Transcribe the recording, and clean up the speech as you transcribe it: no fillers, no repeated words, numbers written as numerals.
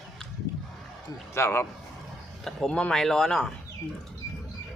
แซ่บครับ ตัดผมมาใหม่ร้อนเนาะ